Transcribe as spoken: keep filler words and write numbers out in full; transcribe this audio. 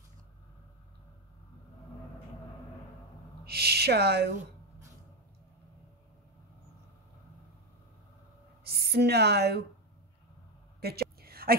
Show. Snow. Good job.